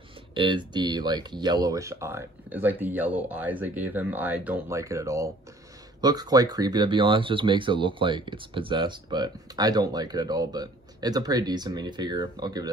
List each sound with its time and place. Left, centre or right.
0.3 s speech: right